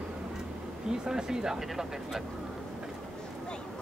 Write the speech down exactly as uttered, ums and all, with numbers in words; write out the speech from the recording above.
ピースリーシーだ。